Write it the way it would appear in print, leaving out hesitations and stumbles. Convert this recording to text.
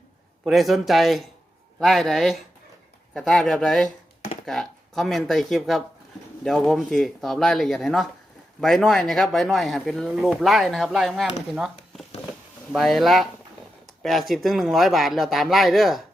ผู้ใดสนใจ ลายใด กระตาแบบใด ก็คอมเมนต์ใต้คลิปครับ เดี๋ยวผมที่ตอบรายละเอียดให้เนาะใบน้อยนะครับใบน้อยฮะเป็นรูปลายนะครับลายงามๆนี่เนาะ ใบละ80ถึง100 บาทแล้วตามลายเด้อ